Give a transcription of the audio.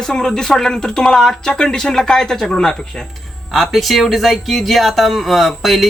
समृद्धी सोडल्यानंतर तुम्हाला आजच्या कंडिशनला काय त्याच्याकडून अपेक्षा आहे? अपेक्षा एवढीच आहे की जे आता पहिली.